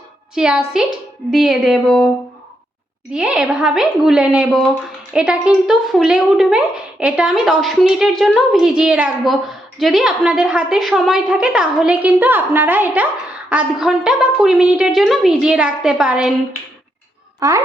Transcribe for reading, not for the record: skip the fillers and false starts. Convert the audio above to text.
Chia seed দিয়ে দেব। দিয়ে এভাবে গুলে নেব। এটা কিন্তু ফুলে উঠবে। এটা আমি 10 মিনিটের জন্য ভিজিয়ে রাখবো। যদি আপনাদের হাতে সময় থাকে তাহলে কিন্তু আপনারা এটা আধ ঘন্টা বা 20 মিনিটের জন্য ভিজিয়ে রাখতে পারেন। আর